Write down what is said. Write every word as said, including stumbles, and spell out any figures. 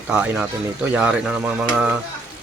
Kain natin dito. Yari na naman mga.